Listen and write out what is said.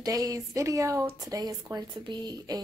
Today's video, today is going to be a